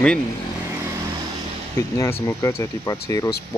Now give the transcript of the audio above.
Amin. Bitnya semoga jadi Pajero Sport.